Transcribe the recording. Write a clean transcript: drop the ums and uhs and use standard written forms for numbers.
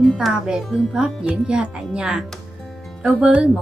Chúng ta về phương pháp dưỡng da tại nhà. Đối với một